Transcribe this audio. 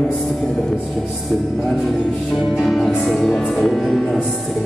Us together was just imagination, and I said, what's holding us together?